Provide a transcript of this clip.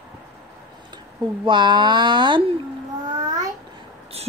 1, 1,